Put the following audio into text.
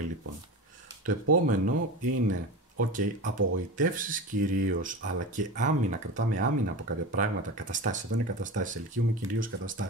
Λοιπόν, το επόμενο είναι, οκ, απογοητεύσεις κυρίως, αλλά και άμυνα, κρατάμε άμυνα από κάποια πράγματα, καταστάσεις. Εδώ είναι καταστάσεις, ελκύουμε κυρίως καταστάσεις.